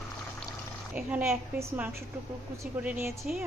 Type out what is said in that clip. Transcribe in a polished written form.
এখানে এক পিস মাংস টুকরো কুচি করে নিয়েছি।